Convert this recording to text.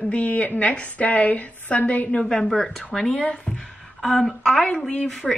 The next day, Sunday, November 20th, I leave for